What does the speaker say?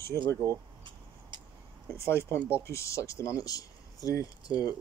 So here we go. 5-point burpees, 60 minutes. 3, 2,